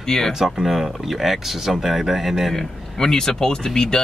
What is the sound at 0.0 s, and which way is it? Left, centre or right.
Speech, centre.